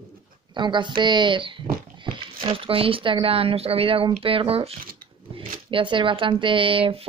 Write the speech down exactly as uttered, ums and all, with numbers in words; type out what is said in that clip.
Tengo que hacer nuestro Instagram, nuestra vida con perros. Voy a hacer bastante.